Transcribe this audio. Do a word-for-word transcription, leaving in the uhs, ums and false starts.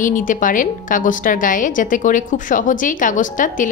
নিতে পারেন কাগজটার গায়ে, যাতে করে খুব সহজেই কাগজটা তেলে।